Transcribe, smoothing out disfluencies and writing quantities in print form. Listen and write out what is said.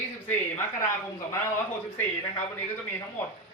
24 มกราคม 2564 นะครับ วันนี้ก็จะมีทั้งหมด